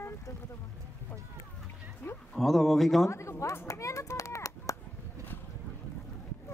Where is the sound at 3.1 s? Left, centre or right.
Left.